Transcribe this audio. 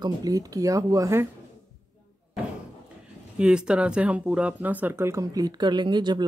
Complete किया हुआ है। ये इस तरह से हम पूरा अपना सर्कल कंप्लीट कर लेंगे। जब